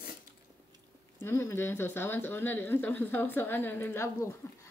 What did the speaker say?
Lami man din sa sausawan sa una, di ang sausawan na labong.